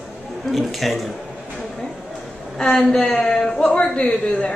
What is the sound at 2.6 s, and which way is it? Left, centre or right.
A woman's voice, centre.